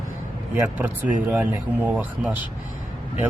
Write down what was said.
Як працює в реальних умовах наш.